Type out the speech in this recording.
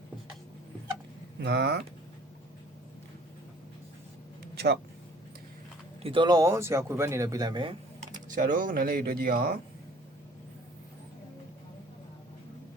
5 6ဒီတော့လုံးကိုဆရာခွေဘက်နေလည်းပေးလိုက်မယ်။ဆရာတို့နည်းလေးတွက်ကြည့်အောင်။